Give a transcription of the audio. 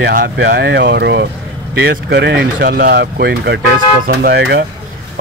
यहाँ पे आएँ और टेस्ट करें, इंशाल्लाह आपको इनका टेस्ट पसंद आएगा।